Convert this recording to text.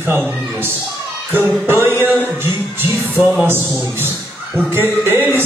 Calúnias, campanha de difamações, porque eles